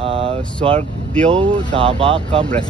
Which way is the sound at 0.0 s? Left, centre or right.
Centre.